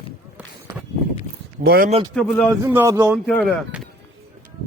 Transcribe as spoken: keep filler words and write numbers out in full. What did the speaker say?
Boyama kitabı lazım mı abla, on T L?